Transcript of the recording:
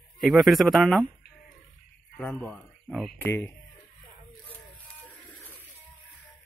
एक बार फिर से बताना नाम। प्राण। ओके।